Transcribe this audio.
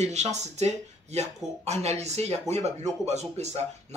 Intelligence te ya koanalyser, ya koyeba biloko bazopesa.